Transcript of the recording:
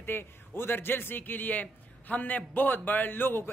थे उधर जलसे के लिए। हमने बहुत बड़े लोगों को।